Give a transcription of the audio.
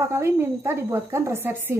Kali minta dibuatkan resep.